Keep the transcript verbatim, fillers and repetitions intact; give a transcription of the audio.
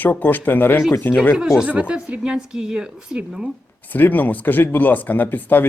Що коштує на ринку тіньових Скажіть, скільки ви вже послуг? живете в Срібнянській, в Срібному? Срібному, скажіть, будь ласка, на підставі